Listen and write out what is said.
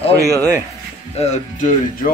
What do you got there? A dirty job.